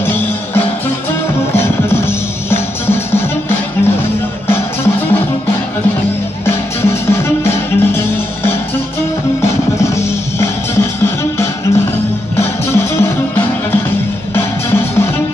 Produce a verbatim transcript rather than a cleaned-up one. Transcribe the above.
(no speech)